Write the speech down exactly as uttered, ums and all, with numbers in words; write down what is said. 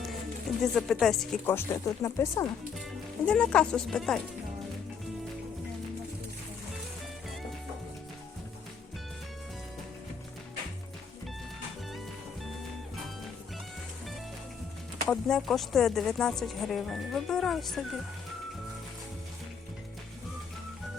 Іди запитай, скільки коштує. Тут написано. Іди на касу спитай. Одне коштує дев'ятнадцять гривень. Вибирай собі.